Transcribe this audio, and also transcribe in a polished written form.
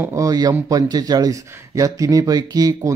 M45 या तिन्हीपैकी.